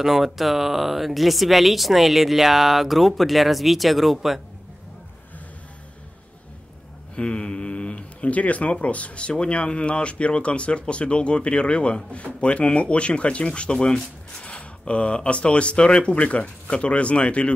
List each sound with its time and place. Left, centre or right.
0.0 s speech: centre
7.2 s speech: left